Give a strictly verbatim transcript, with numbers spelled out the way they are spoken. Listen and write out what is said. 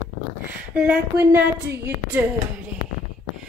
Like when I do you dirty.